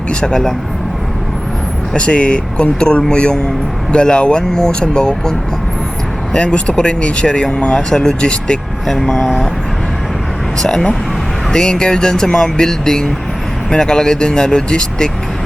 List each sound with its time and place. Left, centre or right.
0.1 s speech: left
1.9 s speech: left
6.3 s speech: left
7.9 s speech: centre
9.2 s speech: centre
10.6 s speech: centre